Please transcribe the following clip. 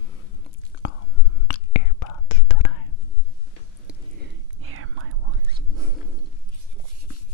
Earbuds that I hear my voice.